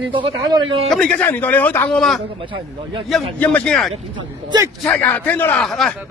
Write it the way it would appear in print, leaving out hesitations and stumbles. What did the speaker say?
年代我打咗你㗎啦。咁你而家差人年代你可以打我嘛？唔係差人年代，而家因乜經啊？警察年代。即係差啊！聽到啦，嚟。